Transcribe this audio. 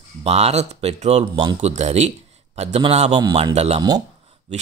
Bharat petrol bunk దరి, పద్మనాభం మండలము.